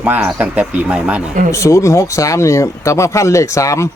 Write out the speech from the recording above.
มาตั้งแต่ปีใหม่มาเนี่ย 063นี่กลับมาพันเลข3